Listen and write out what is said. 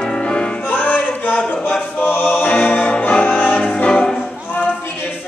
Might have gone, but what for? What for? Off we did.